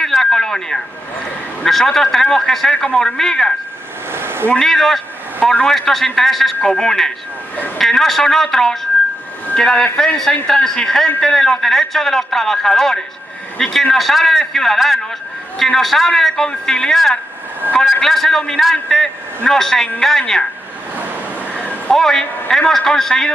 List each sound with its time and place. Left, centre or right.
0.0 s a sound: centre
1.6 s speech: centre
2.7 s speech: left
3.0 s speech: centre
4.1 s a sound: right
4.6 s speech: centre
17.6 s speech: right
18.0 s speech: centre
21.9 s speech: centre